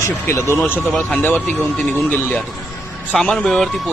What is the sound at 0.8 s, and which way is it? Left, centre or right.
Speech, centre.